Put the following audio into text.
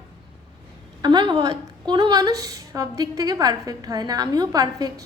আমার কোনো মানুষ সব দিক থেকে পারফেক্ট হয় না, আমিও পারফেক্ট।